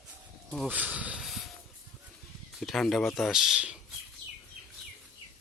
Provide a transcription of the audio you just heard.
উফ, কি ঠান্ডা বাতাস।